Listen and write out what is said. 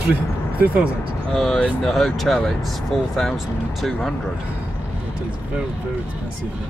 3,000. In the hotel it's 4,200. Hotel is very, very expensive.